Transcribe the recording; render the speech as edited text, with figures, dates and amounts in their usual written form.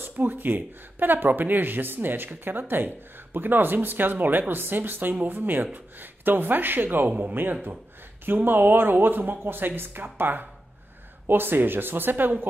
Por quê? Pela própria energia cinética que ela tem. Porque nós vimos que as moléculas sempre estão em movimento. Então vai chegar o momento que uma hora ou outra uma consegue escapar. Ou seja, se você pega um